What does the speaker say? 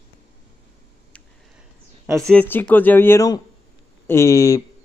Así es, chicos, ya vieron.